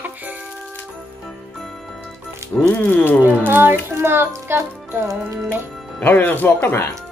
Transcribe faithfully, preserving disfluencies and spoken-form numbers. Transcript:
Mm. Jag har smakat dem. Har du redan smakat med?